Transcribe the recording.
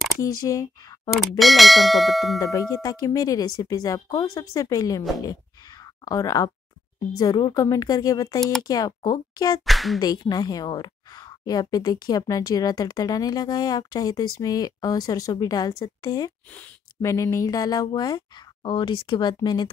कीजिए और bell icon का बटन दबाइए ताकि मेरी रेसिपीज़ आपको सबसे पहले मिले। और आप ज़रूर कमेंट करके बताइए कि आपको क्या देखना है। और यहाँ पे देखिए अपना जीरा तड़तड़ाने लगा है। आप चाहे तो इसमें सरसों भी डाल सकते हैं, मैंने नहीं डाला हुआ है। और इसके बाद मैंने